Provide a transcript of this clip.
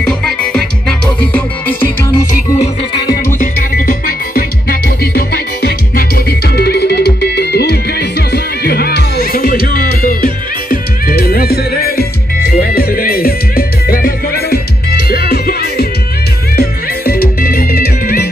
Vai, vai, na posição, esticando, segura seus caras da luz, os caras do som, vai, vai, na posição, vai, vai, na posição. Lucas Sosa de Raul, tamo junto. Renan CDs, Suelo CDs. Abraço, galera. Vai.